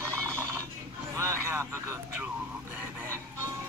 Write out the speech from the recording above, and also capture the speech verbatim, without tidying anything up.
Work up a good drool, baby.